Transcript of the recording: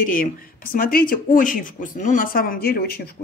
Посмотрите, очень вкусно. Ну, на самом деле, очень вкусно.